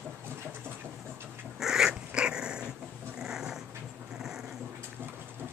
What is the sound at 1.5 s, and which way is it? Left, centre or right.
Dog, centre.